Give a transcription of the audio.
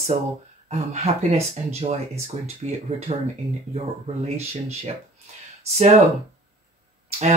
So happiness and joy is going to be returned in your relationship. So